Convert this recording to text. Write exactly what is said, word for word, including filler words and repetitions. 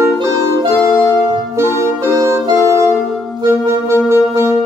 (no speech)